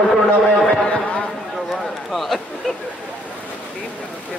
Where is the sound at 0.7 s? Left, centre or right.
Left.